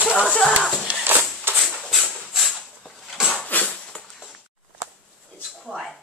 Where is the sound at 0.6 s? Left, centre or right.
Centre.